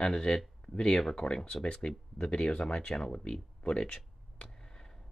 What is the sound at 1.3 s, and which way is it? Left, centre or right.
Speech, left.